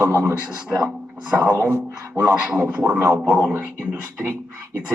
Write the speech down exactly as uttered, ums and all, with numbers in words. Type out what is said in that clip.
Автономних систем загалом у нашому форумі оборонних індустрій, і це.